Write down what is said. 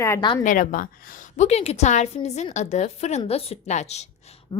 Tekrardan merhaba. Bugünkü tarifimizin adı fırında sütlaç.